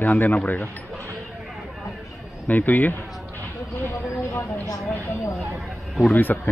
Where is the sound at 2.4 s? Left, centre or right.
Left.